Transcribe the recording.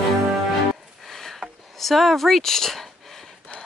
So I've reached